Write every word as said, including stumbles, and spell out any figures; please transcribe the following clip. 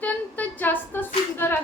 अत्यंत जास्त सुंदर.